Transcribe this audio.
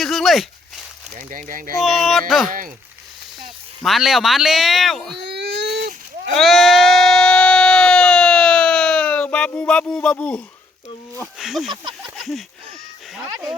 ครึ่งเลย แดงแดงแดงแดง โอ้ แดง เถอะ หมานแล้ว หมานแล้ว เออ บาบู บาบู บาบู